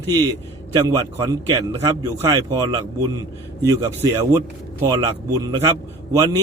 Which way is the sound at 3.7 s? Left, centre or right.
Centre.